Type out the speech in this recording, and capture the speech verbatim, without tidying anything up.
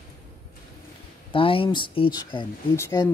Times H N. H N.